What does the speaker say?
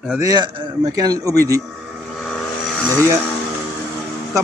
هذه مكان ال OBD اللي هي.